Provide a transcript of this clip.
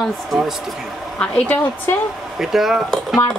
Non stick. আর এটা হচ্ছে এটা।